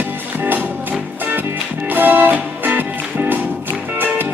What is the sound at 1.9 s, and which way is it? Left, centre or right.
Music, right.